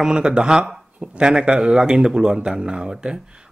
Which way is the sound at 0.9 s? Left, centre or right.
Right.